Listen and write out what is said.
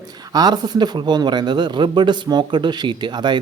RSSന്റെ full form എന്ന് പറയുന്നത് ribbed smoked sheet, അതായത്.